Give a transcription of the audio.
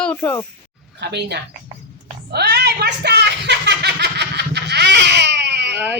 উঠো। খাবেই না। ওই বস্তা।